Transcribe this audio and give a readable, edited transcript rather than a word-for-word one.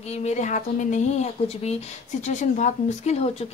मेरे हाथों में नहीं है कुछ भी, सिचुएशन बहुत मुश्किल हो चुकी।